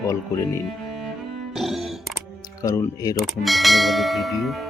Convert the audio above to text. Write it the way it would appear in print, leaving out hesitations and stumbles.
All করে নিন, কারণ এরকম ভালো ভালো ভিডিও।